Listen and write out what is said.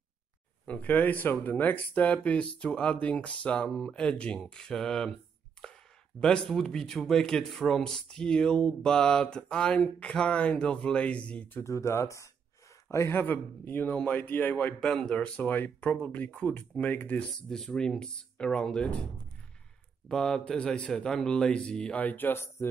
Okay, so the next step is to adding some edging. Best would be to make it from steel, but I'm kind of lazy to do that. I have a, you know, my DIY bender, so I probably could make these rims around it. But as I said, I'm lazy. I just